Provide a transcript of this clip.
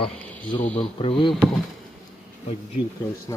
Зробимо прививку. Так, бджілка ось.